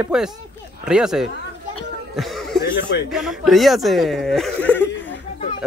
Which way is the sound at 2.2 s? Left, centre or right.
Centre.